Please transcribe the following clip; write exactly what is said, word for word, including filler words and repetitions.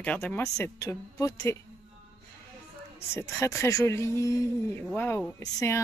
Regardez-moi cette beauté. C'est très très joli. Waouh. C'est un